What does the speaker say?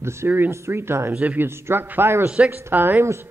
The Syrians 3 times. If you'd struck 5 or 6 times,